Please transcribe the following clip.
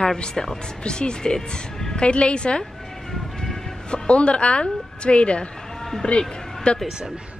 Haar besteld. Precies dit. Kan je het lezen? Onderaan, tweede. Brik. Dat is hem.